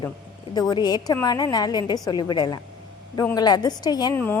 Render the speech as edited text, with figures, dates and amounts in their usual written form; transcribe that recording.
இது ஒரு ஏற்றமான நாள் என்றே சொல்லிவிடலாம். உங்கள் அதிர்ஷ்ட எண்.